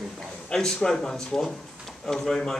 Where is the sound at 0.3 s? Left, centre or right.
Centre.